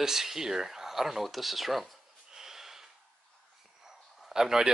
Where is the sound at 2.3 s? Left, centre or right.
Centre.